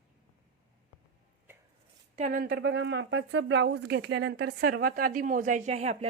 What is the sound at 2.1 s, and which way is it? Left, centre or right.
Speech, right.